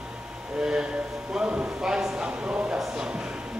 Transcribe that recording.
Quando faz a trocação.